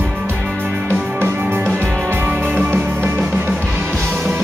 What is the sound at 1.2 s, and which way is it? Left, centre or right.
Music, right.